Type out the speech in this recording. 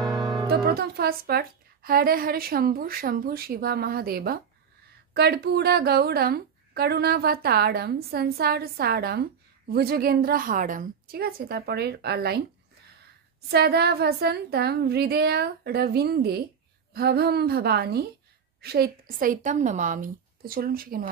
তো প্রথম first part, Hare Hare Shambhu Shambhu Shiba মহাদেবা কর্পূরা গৌরম করুণাবতারম সংসার সারম ভুজগেন্দ্র হারম। ঠিক আছে, তারপরের লাইন, সদা বসন্তম হৃদয় রবীন্দে ভবম ভবানী সৈতম নমামি। তো চলুন শিখে নেওয়া।